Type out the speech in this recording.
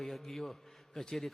ગયો કચેરી.